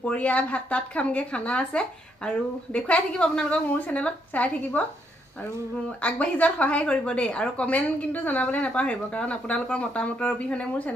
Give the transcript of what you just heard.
দুপৰীয়া ভাত তাত খামগৈ, খানা আছে। আৰু দেখুৱাই থাকিব আপোনালোকক, মোৰ চেনেলত চাই থাকিব আৰু আগবাঢ়ি যোৱাত সহায় কৰিব দেই। আৰু কমেণ্ট কিন্তু জনাবলৈ নাপাহৰিব, কাৰণ আপোনালোকৰ মতামতৰ অবিহনে মোৰ চেনেল।